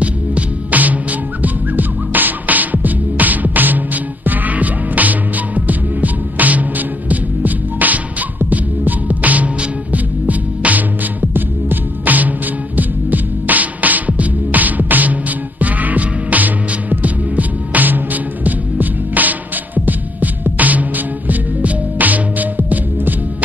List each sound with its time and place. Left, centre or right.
0.0 s music: right
15.6 s hum: right
21.9 s music: right